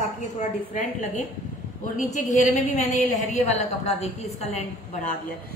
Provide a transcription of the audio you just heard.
ताकि ये थोड़ा डिफरेंट लगे। और नीचे घेरे में भी मैंने ये लहरिए वाला कपड़ा देखिए इसका लेंथ बढ़ा दिया।